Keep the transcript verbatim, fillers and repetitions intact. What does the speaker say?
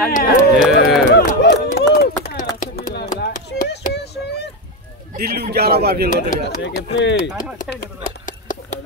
Yeah. ဒီလူကြတော့ဘာဖြစ်လို့လဲဗျာ။ ကဲဖေး။